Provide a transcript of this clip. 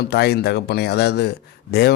தாயின் தகப்பனையும், அதாவது தேவ.